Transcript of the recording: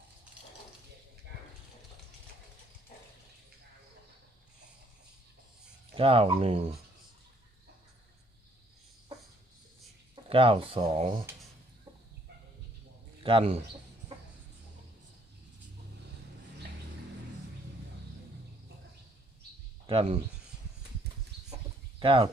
91 92 กัน กัน 9